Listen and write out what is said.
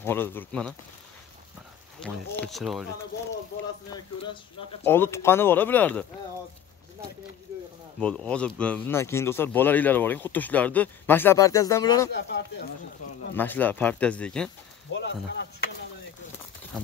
Holatda turibdi mana. Mana chiroyli. Bor, bolasini ham ko'rasiz, shunaqa. Oldi tuqqani bor bularni. Ha, hozir bundan keyin videoga qilamiz. Bo'ldi. Hozir bundan keyin do'stlar bolaliklari bor ekan, xuddi shularni. Mashlar partiyasidan bular ham. Partiyasi. Mashlar partiyasida ekan. Bolasi qanaqa tushganlarini ko'rasiz.